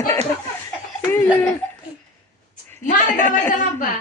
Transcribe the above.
মার খাবাইতাম আব্বা।